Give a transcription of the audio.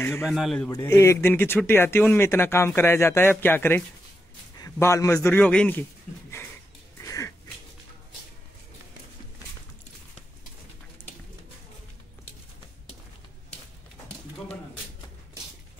एक दिन की छुट्टी आती है उनमें इतना काम कराया जाता है, अब क्या करें, बाल मजदूरी हो गई इनकी।